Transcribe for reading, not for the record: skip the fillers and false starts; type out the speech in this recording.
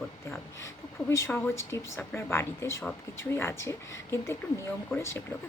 করতে হবে। তো খুবই সহজ টিপস, আপনার বাড়িতে সব কিছুই আছে, কিন্তু একটু নিয়ম করে সেগুলোকে।